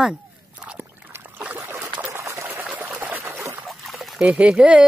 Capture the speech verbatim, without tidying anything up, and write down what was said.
Hehehe.